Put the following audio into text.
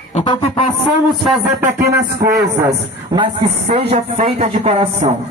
Então que possamos fazer pequenas coisas, mas que seja feita de coração.